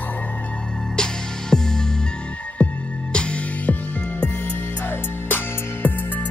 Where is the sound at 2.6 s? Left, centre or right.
Left.